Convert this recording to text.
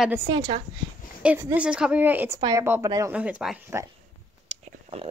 By the Santa. If this is copyright, it's Fireball, but I don't know who it's by. But here,